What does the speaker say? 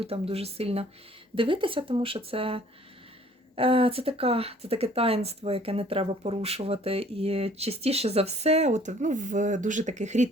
Там дуже сильно дивитися, тому що це таке таїнство, яке не треба порушувати. І частіше за все, от, ну, в дуже таких